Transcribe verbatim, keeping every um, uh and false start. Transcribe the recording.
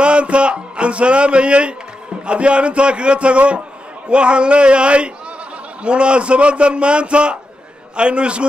Salaanta aan salaamayey haddii aan intaa kaga tago, waxaan leeyahay munaasabaddan maanta aynu isku.